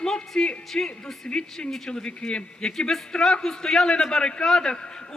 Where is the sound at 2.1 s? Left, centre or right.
Left.